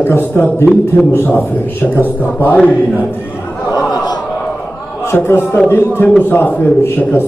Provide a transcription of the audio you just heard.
शिकस्ता दिल थे मुसाफिर, शिकस्ता पाई भी न थी। शिकस्ता दिल थे मुसाफिर, शिकस्ता।